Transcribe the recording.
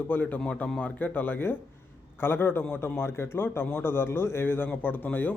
రూపాయలు tomato market అలాగే Kalakada tomato మార్కెట్లో టమోటా ధరలు ఏ విధంగా పడుతున్నాయో.